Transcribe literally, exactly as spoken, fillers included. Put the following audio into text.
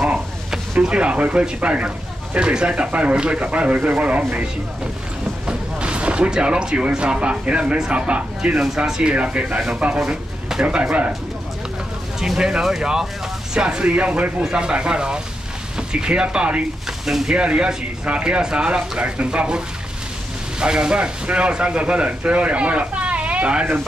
哦，拄则也回馈一摆尔，这袂使逐摆回馈，逐摆回馈我拢骂死。阮食拢一份三百，今仔毋免三百，这两三四个人加来两百块，两百块来。今天而已哦，下次一样恢复三百块哦。一克仔百二，两克仔二仔四，三克仔三六，来两百块。来，赶快，最后三个客人，最后两位了，来两百。